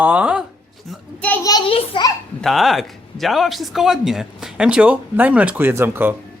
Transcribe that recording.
Tak, działa wszystko ładnie. Emciu, daj mleczku jedzonko.